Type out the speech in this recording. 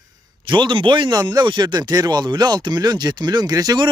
Жолдун боюнан эле ошол жерден терип алып эле 6 миллион, 7 миллион киреше көрүп.